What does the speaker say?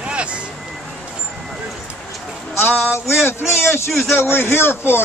Yes. We have three issues that we're here for.